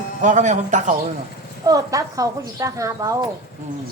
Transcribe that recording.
พ่อกับแม่ผมตักเขาเลยเนาะ เออตักเขาก็สิไปหาเบา อืม